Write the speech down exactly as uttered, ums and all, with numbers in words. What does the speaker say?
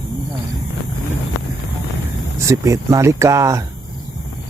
สิบเอ็ดนาฬิกา